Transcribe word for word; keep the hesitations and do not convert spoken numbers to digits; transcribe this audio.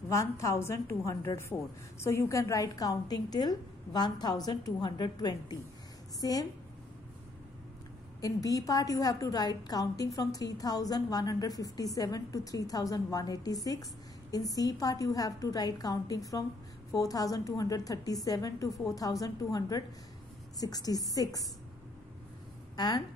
one thousand two hundred four. So you can write counting till one thousand two hundred twenty. Same in B part, you have to write counting from three thousand one hundred fifty-seven to three thousand one hundred eighty-six. In C part, you have to write counting from four thousand two hundred thirty-seven to four thousand two hundred sixty-six. And